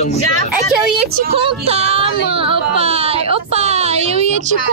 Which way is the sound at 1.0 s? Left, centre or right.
Right.